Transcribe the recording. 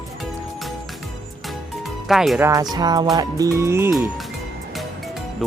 ไก่ราชาวดี